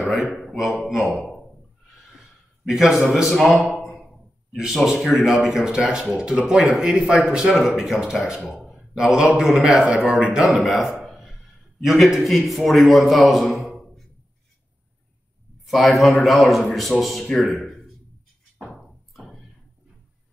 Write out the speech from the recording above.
Right? Well, no. Because of this amount, your Social Security now becomes taxable, to the point of 85% of it becomes taxable. Now, without doing the math, I've already done the math, you'll get to keep $41,500 of your Social Security.